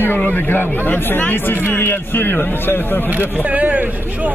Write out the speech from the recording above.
Hero on the ground. This is the real hero.